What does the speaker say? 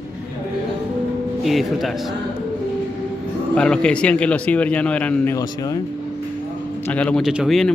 Y disfrutás. Para los que decían que los ciber ya no eran negocio, ¿eh? Acá los muchachos vienen.